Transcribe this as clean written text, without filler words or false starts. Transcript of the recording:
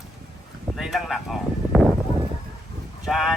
Dahil lang na, oh. Diyan.